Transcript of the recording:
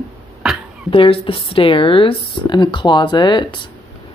There's the stairs and a closet.